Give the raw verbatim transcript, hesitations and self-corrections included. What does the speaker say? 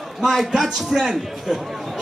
My Dutch friend.